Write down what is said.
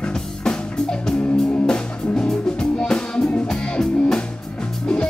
(no speech)